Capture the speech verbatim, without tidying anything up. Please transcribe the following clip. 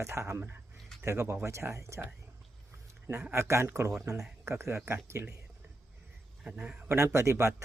ถามนะเธอก็บอกว่าใช่ใช่ นะอาการโกรธนั่นแหละก็คืออาการกิเลส นะเพราะนั้นปฏิบัติ